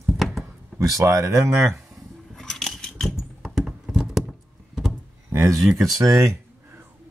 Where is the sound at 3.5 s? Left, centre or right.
Centre.